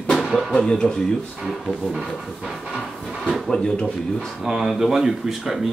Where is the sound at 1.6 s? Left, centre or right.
Centre.